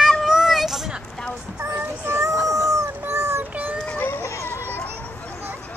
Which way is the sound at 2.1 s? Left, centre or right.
Right.